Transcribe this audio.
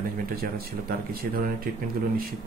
ম্যানেজমেন্টে যারা ছিল তারা কি সে ধরনের ট্রিটমেন্টগুলো নিশ্চিত?